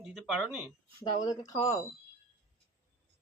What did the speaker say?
দিতে পারোনি? দাও, ওদেরকে খাওয়াও।